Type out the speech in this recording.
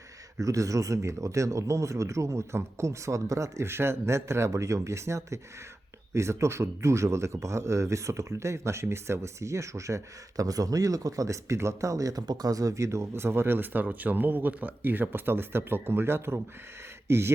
Люди зрозуміли. Один одному зробив, другому, там кум, сват, брат, і вже не треба людям об'ясняти. І за те, що дуже великий відсоток людей в нашій місцевості є, що вже там загноїли котла, десь підлатали, я там показував відео, заварили старого чи там нового котла і вже поставили з теплоакумулятором. І є.